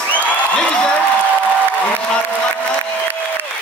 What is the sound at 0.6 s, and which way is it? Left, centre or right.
Applause, centre.